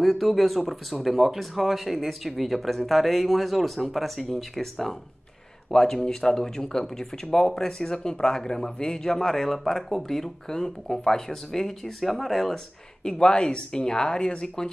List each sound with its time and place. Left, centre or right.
0.0 s speech: centre
13.0 s speech: left